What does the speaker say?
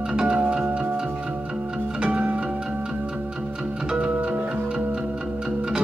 (no speech)